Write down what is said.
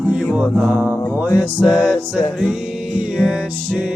І вона моє серце гріє.